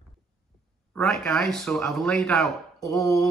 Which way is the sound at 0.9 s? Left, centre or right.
Centre.